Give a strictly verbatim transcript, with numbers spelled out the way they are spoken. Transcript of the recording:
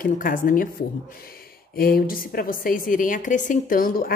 Aqui no caso, na minha forma. É, eu disse pra vocês irem acrescentando.